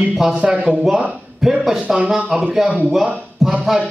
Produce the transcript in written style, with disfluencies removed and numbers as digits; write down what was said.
फासै कौआ, फिर पछताना अब क्या हुआ, फाथा।